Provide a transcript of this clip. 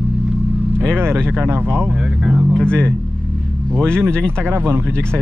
E aí, galera, hoje é carnaval. É, hoje é carnaval. Quer dizer, hoje no dia que a gente tá gravando, porque o dia que sair.